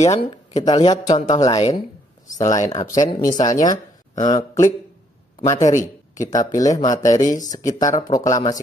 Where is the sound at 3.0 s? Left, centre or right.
Left.